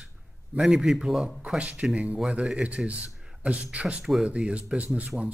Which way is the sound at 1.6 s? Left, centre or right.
Right.